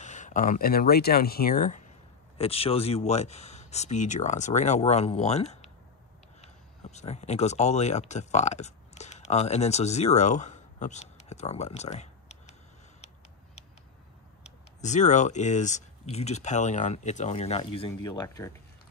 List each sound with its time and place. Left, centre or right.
0.0 s speech: left
14.4 s speech: left